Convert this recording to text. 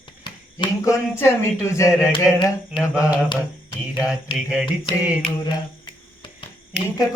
ఇంకొంచెమిటు జరగరా నా బావ, ఈ రాత్రి గడిచేనురా. ఇంకా.